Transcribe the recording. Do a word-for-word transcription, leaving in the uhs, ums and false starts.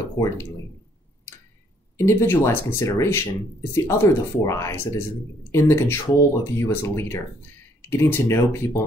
Accordingly. Individualized consideration is the other of the four I's that is in the control of you as a leader. Getting to know people.